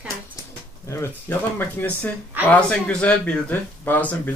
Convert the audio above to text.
Evet, yalan makinesi bazen güzel bildi, bazen.